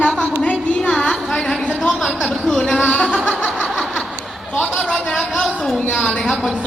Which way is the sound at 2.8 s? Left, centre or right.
Left.